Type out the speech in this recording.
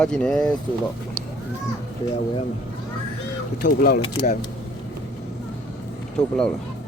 ကြည့်နေဆိုတော့ ဘယ်ဝယ်ရမလဲ။ ဒီထုပ်ဘယ်လောက်လဲ ကြည့်လိုက်။ ထုပ်ဘယ်လောက်လဲ။